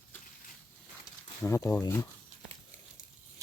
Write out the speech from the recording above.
หาต่ออีกเนาะ